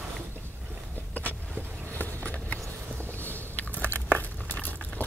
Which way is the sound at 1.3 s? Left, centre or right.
Left.